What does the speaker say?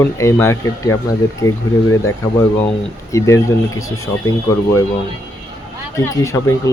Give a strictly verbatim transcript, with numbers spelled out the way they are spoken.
এই মার্কেটটি আপনাদেরকে ঘুরে ঘুরে দেখাবো এবং ঈদের জন্য কিছু শপিং করব এবং কি কি শপিং।